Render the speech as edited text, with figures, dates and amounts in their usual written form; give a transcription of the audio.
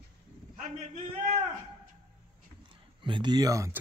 مهدية.